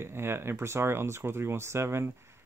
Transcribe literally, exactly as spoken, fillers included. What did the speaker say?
At impresario underscore three one seven.